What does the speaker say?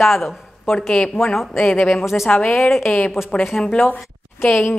Porque, bueno, debemos de saber, pues por ejemplo, qué